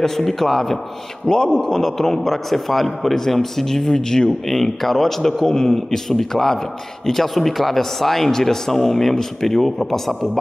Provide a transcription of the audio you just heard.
Subclávia. Logo, quando a tronco braquicefálico, por exemplo, se dividiu em carótida comum e subclávia, e que a subclávia sai em direção ao membro superior para passar por